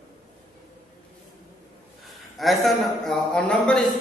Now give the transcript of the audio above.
ऐसा number is.